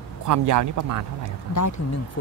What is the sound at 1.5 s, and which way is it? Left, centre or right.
Speech, left.